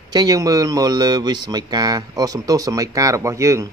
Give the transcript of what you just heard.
ចឹងយើងមើលមកលើវិសមីការអូសំទោសសមីការរបស់យើង។